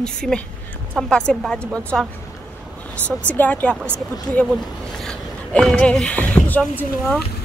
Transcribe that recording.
Fimen. Sa m pase m pa di bonswa. Son sigarèt yo a prèske pou touye moun. E jan m di nou an.